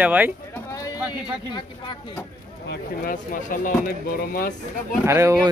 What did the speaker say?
ভাই পাখি মাছ মাশাআল্লাহ অনেক বড় মাছ। আরে।